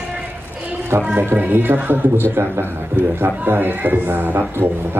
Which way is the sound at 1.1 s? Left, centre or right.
Right.